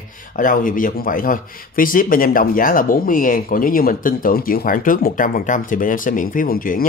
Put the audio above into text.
Ở đâu thì bây giờ cũng vậy thôi. Phí ship bên em đồng giá là 40.000, còn nếu như mình tin tưởng chuyển khoản trước 100% thì bên em sẽ miễn phí vận chuyển nha.